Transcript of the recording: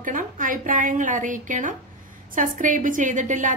അഭിപ്രായങ്ങൾ അറിയിക്കണം. സബ്സ്ക്രൈബ് ചെയ്തിട്ടില്ലാത്ത